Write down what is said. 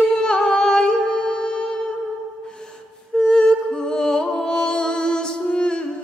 Joyeux.